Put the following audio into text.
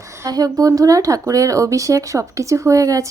যাই হোক বন্ধুরা, ঠাকুরের অভিষেক সব কিছু হয়ে গেছে।